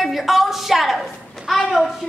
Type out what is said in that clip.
Of your own shadows. I know it's